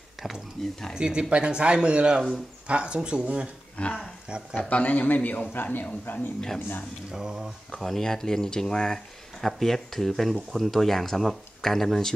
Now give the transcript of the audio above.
ครับผม นี่ถ่าย ที่ไปทางซ้ายมือแล้วพระสูงๆไง ฮะ ครับครับ แต่ตอนนั้นยังไม่มีองค์พระเนี่ยองค์พระนี่ไม่นาน อ๋อ ขออนุญาตเรียนจริงๆว่าอาเปียกถือเป็นบุคคลตัวอย่างสำหรับการดำเนินชี